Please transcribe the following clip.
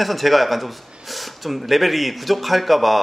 제가 약간 좀 레벨이 부족할까봐.